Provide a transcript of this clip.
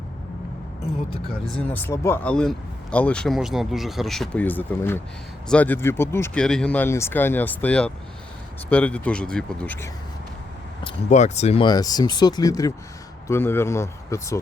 Ну, така резина слаба, але ще можна дуже хорошо поїздити на ній. Ззаді дві подушки, оригінальні Scania стоять. Спереді теж дві подушки. Бак цей має 700 літрів, той, мабуть, 500.